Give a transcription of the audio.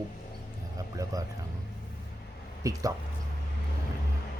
นะครับ แล้วก็ทาง TikTok.